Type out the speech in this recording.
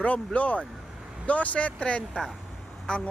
Romblon, 12:30.